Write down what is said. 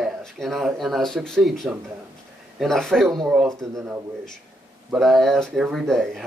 Ask, and I succeed sometimes, and I fail more often than I wish. But I ask every day,